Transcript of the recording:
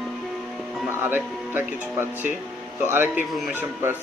আমরা আরেকটা কিছু পাচ্ছি। তো আরেকটা ইনফরমেশন।